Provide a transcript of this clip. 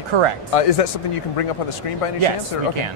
Correct. Is that something you can bring up on the screen by any chance? Yes, we can.